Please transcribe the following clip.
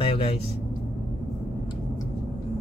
Tayo, guys.